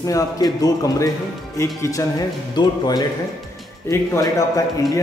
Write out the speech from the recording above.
इसमें आपके दो कमरे हैं, एक किचन है, दो टॉयलेट है। एक टॉयलेट आपका इंडियन।